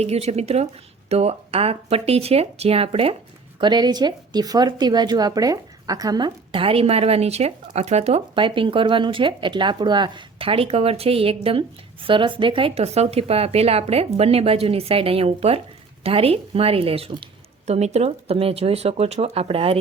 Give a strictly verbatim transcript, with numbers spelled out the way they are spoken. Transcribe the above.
ગયું છે મિત્રો. તો આ પટ્ટી છે જ્યાં આપણે કરેલી છે તે ફરતી બાજુ આપણે આખામાં ધારી મારવાની છે અથવા તો પાઇપિંગ કરવાનું છે, એટલે આપણું આ થાળી કવર છે એ એકદમ સરસ દેખાય. તો સૌથી પહેલાં આપણે બંને બાજુની સાઈડ અહીંયા ઉપર ધારી મારી લેશું. તો મિત્રો, તમે જોઈ શકો છો આપણે આ.